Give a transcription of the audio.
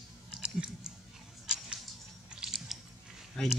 Ay.